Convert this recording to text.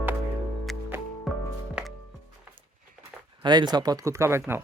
ಅದೇ ಇಲ್ಲಿ ಸ್ವಲ್ಪ ಹೊತ್ತು ಕುತ್ಕೋಬೇಕು ನಾವು.